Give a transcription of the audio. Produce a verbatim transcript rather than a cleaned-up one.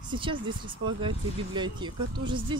Сейчас здесь располагается библиотека. Тоже здесь.